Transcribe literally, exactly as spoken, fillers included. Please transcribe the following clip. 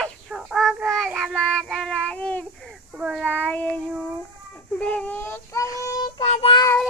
Ogala.